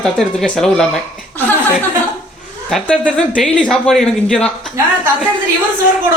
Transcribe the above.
தத்து எடுத்துருக்கேன், செலவு இல்லாமல். தத்து எடுத்துருக்கேன். டெய்லி சாப்பாடு எனக்கு இங்கே தான். தத்தெடுத்துட்டு இவர் சோறு.